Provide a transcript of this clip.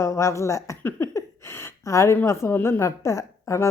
வரல. ஆடி மாதம் வந்து நட்டேன். ஆனால்.